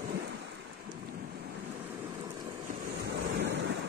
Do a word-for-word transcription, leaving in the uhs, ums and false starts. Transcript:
(no speech)